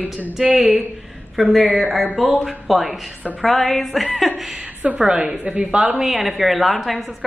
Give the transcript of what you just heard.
Today from there are both white. Surprise, surprise. If you follow me and if you're a long time subscriber,